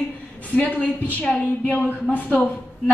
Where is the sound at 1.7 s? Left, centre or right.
Left.